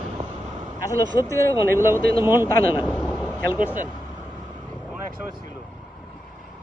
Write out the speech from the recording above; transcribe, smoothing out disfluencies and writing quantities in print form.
আসলে সত্যি করে কোন এগুলোর প্রতি কিন্তু মন টানে না, খেয়াল করছেন? কোনো এক সময় ছিল।